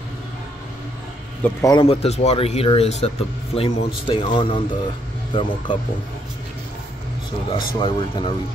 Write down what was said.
The problem with this water heater is that the flame won't stay on the thermocouple. So that's why we're gonna